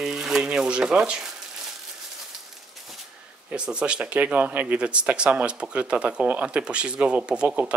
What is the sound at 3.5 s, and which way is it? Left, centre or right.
Speech, centre.